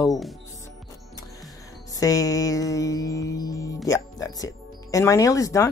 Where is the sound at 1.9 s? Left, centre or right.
Centre.